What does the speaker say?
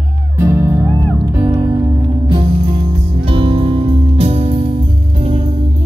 (no speech)